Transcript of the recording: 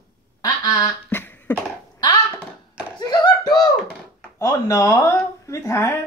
Ah ah. Ah! She got two. Oh no, with hand.